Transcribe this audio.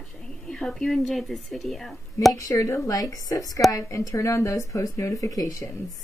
I hope you enjoyed this video. Make sure to like, subscribe, and turn on those post notifications.